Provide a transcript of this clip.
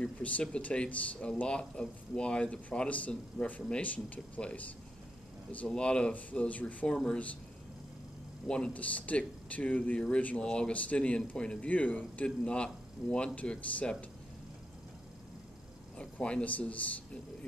Precipitates a lot of why the Protestant Reformation took place. There's a lot of those reformers wanted to stick to the original Augustinian point of view, did not want to accept Aquinas's,